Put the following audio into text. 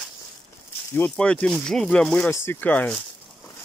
И вот по этим джунглям мы рассекаем.